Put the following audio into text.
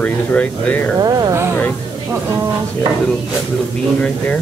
Is right there, right? Uh-oh. See that little bean right there?